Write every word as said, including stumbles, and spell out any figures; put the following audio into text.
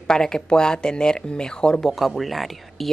Para que pueda tener mejor vocabulario. Y